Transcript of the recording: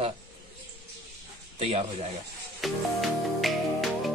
तैयार हो जाएगा।